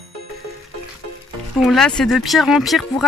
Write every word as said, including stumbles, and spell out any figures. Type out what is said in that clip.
Bon là c'est de pire en pire pour